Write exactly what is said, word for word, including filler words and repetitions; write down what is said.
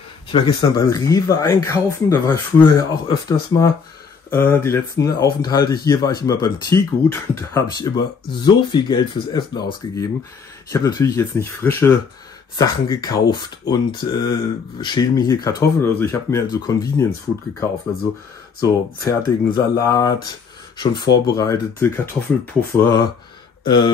Ich war gestern beim Rewe einkaufen, da war ich früher ja auch öfters mal. Äh, die letzten Aufenthalte hier war ich immer beim Tegut und da habe ich immer so viel Geld fürs Essen ausgegeben. Ich habe natürlich jetzt nicht frische Sachen gekauft und äh, schäle mir hier Kartoffeln oder so. Ich habe mir also Convenience Food gekauft, also so fertigen Salat, schon vorbereitete Kartoffelpuffer, äh,